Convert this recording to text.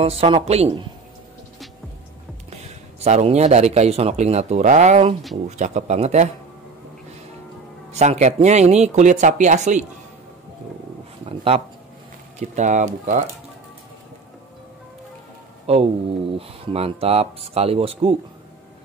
Sonokling. Sarungnya dari kayu sonokling natural. Cakep banget ya. Sangketnya ini kulit sapi asli. Mantap. Kita buka. Oh, mantap sekali bosku.